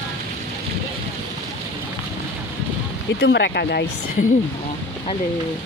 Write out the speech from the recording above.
Itu mereka guys. Halo.